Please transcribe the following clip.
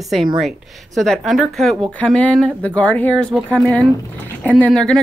Same rate. So that undercoat will come in, the guard hairs will come in, and then they're going to